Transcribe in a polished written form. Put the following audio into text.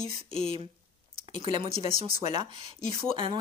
et que la motivation soit là. Il faut un